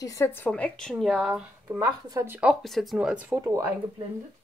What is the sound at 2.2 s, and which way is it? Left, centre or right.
Speech, right.